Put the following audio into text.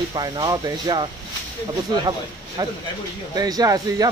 100，然后等一下，啊不是，还等一下还是一样。